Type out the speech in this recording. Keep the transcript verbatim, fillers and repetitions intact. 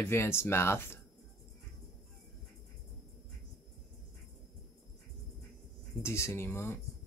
Advanced math. Decent emote.